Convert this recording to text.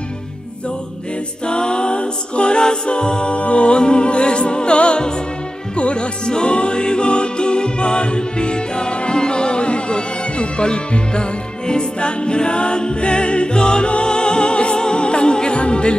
¿Dónde estás, corazón? ¿Dónde estás, corazón? No oigo tu palpitar. No oigo tu palpitar. Es tan grande el dolor. Es tan grande el